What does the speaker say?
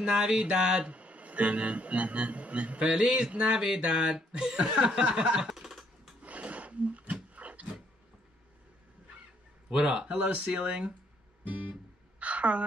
Navidad. Feliz Navidad. What up? Hello, ceiling. Hi.